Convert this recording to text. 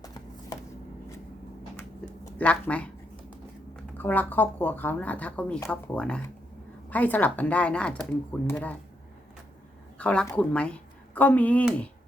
รักไหม เขารักครอบครัวเขานะ ถ้าเขามีครอบครัวนะ ไพ่สลับกันได้นะ อาจจะเป็นคุณก็ได้ เขารักคุณไหม ก็มี